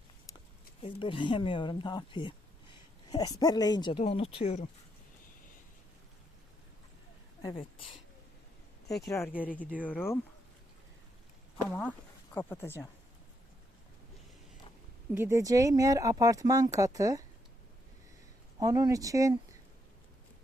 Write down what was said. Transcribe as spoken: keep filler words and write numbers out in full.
Ezberleyemiyorum, ne yapayım? Ezberleyince de unutuyorum. Evet. Tekrar geri gidiyorum. Ama kapatacağım. Gideceğim yer apartman katı. Onun için.